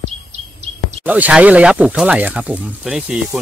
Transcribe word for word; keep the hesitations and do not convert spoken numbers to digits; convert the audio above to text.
แล้วใช้ระยะปลูกเท่าไหร่อะครับผม ตัวนี้สี่คูณ